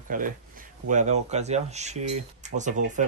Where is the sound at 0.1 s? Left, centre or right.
Right.